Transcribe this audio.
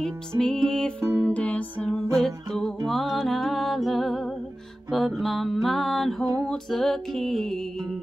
Keeps me from dancing with the one I love, but my mind holds the key.